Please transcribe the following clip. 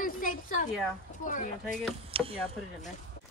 Yeah. You gonna take it? Yeah, put it in there.